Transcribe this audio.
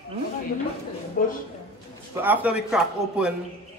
So after we crack open